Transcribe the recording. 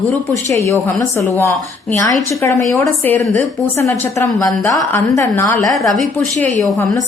குரு புஷ்ய யோகம்னு சொல்லுவோம். ஞாயிற்றுக்கிழமையோட சேர்ந்து பூச நட்சத்திரம் வந்தா அந்த நாளை ரவி புஷ்ய யோகம்னு.